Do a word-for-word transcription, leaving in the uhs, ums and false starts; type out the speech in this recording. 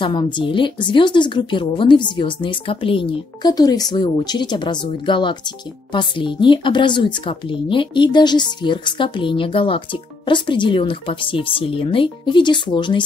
Самом деле звезды сгруппированы в звездные скопления, которые в свою очередь образуют галактики. Последние образуют скопления и даже сверхскопления галактик, распределенных по всей Вселенной в виде сложной